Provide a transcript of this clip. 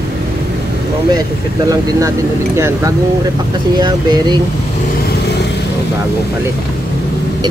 Mamaya, shoot na lang din natin ulit yan. Bagong repack kasi yan, bearing. Oh, bagong palit.